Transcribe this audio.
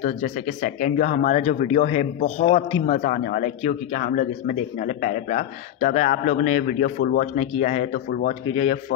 तो जैसे कि सेकंड जो हमारा जो वीडियो है बहुत ही मज़ा आने वाला है, क्योंकि क्या हम लोग इसमें देखने वाले पैराग्राफ। तो अगर आप लोगों ने ये video full watch नहीं किया है तो फुल वॉच कीजिए। ये।